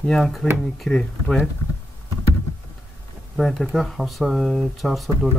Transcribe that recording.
یان کڕینی کرێ rent ەکە 400 دلار.